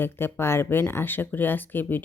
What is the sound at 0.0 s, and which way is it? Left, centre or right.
Speech, left.